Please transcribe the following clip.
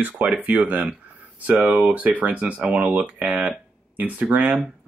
Quite a few of them. So say for instance, I want to look at Instagram.